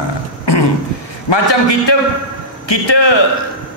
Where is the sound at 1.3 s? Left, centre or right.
Left.